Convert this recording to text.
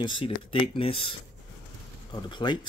You can see the thickness of the plates.